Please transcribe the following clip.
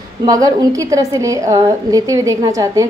मगर उनकी तरफ से लेते हुए देखना चाहते हैं।